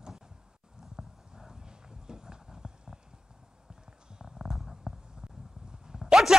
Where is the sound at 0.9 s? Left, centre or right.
Centre.